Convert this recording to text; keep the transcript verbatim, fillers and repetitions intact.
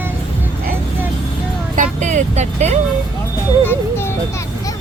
തട്ട് തട്ട്.